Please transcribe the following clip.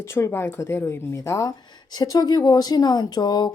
출발 그대로입니다. 세척이고 신한 쪽.